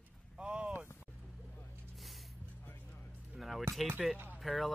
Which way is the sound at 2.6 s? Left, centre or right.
Left.